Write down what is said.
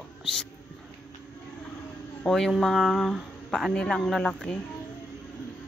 Shh. O, yung mga paa nila ang lalaki.